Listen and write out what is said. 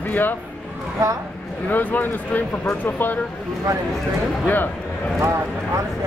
VF? Huh? You know who's running the stream for Virtua Fighter? Who's running the stream? Yeah. Honestly,